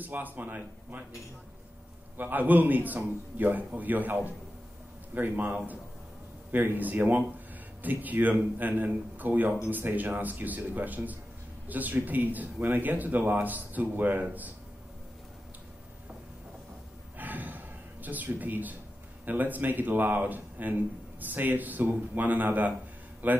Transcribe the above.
This last one I might need, well, I will need some of your help. Very mild, very easy. I won't pick you and call you up on stage and ask you silly questions. Just repeat, when I get to the last two words, just repeat, and let's make it loud and say it to one another.